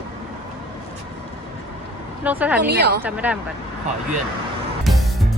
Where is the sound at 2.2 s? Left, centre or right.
Centre.